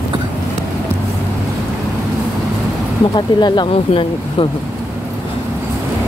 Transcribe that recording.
Makati lalamunan ko.